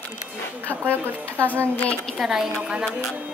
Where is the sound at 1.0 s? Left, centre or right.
Right.